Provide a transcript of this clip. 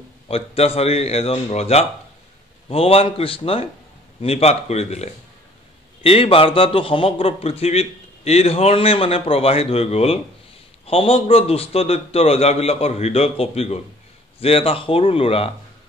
অত্যাচাৰী এজন ৰজাক ভগৱান কৃষ্ণই নিপাত কৰি দিলে। এই বাৰ্তাটো সমগ্ৰ পৃথিৱীত এই ধৰণে মানে প্ৰবাহিত হৈ গ'ল। সমগ্ৰ দুষ্ট দৈত্য ৰজাবিলাকৰ হৃদয় কঁপি গ'ল যে এটা সৰু ল'ৰা।